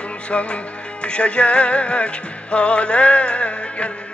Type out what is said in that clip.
Dokunsan düşecek hale.